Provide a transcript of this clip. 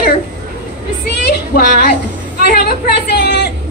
Missy? What? I have a present.